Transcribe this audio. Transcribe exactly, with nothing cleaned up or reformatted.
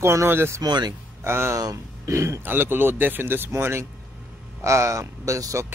Going on this morning? Um, I look a little different this morning, um, but it's okay.